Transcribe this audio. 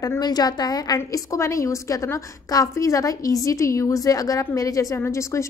मिल जाता है। एंड इसको मैंने यूज़ किया था ना, काफ़ी ज़्यादा easy to use है। अगर आप मेरे जैसे हो ना जिसको इस